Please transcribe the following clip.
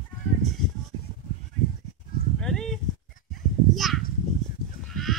Ready? Yeah.